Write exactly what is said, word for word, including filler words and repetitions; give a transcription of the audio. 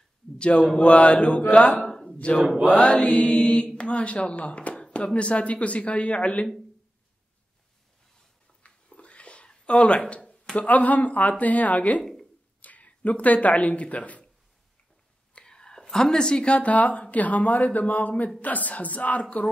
जव्वालुका जव्वाली। माशाअल्लाह। तो अपने साथी को सिखाइए, अल्लिम। ऑलराइट, तो अब हम आते हैं आगे नुक्ता तालीम की तरफ। हमने सीखा था कि हमारे दिमाग में दस हजार करोड़।